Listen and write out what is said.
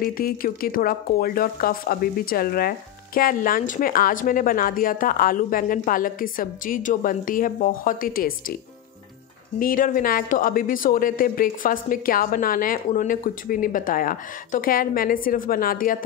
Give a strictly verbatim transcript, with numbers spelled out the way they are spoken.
थी क्योंकि थोड़ा कोल्ड और कफ अभी भी चल रहा है। खैर लंच में आज मैंने बना दिया था आलू बैंगन पालक की सब्जी, जो बनती है बहुत ही टेस्टी। नीर और विनायक तो अभी भी सो रहे थे। ब्रेकफास्ट में क्या बनाना है उन्होंने कुछ भी नहीं बताया, तो खैर मैंने सिर्फ बना दिया था।